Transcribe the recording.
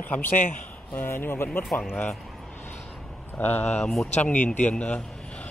Khám xe nhưng mà vẫn mất khoảng 100.000 tiền.